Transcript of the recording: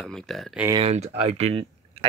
Something like that. And I